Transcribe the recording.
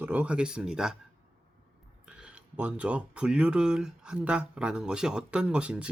하겠습니다. 먼저 분류를 한다라는 것이 어떤 것인지.